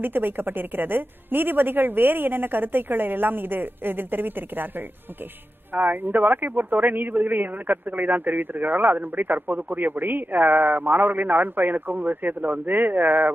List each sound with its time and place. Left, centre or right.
0.0 s a man's voice: right